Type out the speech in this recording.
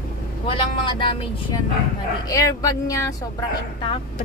Walang mga damage yan, mga buddy. Airbag niya, sobrang intact.